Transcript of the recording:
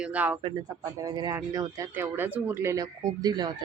गावाकडनं चपात्या वगैरे आणल्या होत्या, तेवढ्याच उरलेल्या खूप दिल्या होत्या.